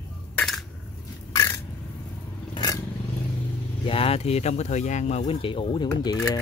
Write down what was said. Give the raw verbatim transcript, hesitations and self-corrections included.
Dạ thì trong cái thời gian mà quý anh chị ủ thì quý anh chị.